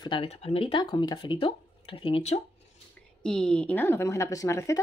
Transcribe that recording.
Disfrutar de estas palmeritas con mi cafelito recién hecho. Y nada, nos vemos en la próxima receta.